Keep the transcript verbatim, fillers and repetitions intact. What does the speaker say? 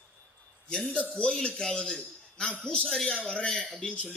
எந்த கோயிலுக்காவது நான் பூசாரியா வர்றேன் அப்படின்னு சொல்லி.